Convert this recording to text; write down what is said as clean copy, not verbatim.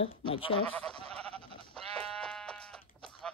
My chest.